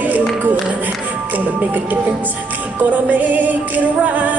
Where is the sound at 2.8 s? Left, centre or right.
Right.